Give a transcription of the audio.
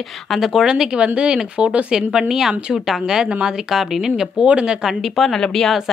அந்த குழந்தைக்கு வந்து எனக்கு ஃபோட்டோ சென்ட் பண்ணி அமுச்சு விட்டாங்க, இந்த மாதிரிக்கா அப்படின்னு. நீங்கள் போடுங்க, கண்டிப்பாக நல்லபடியாக.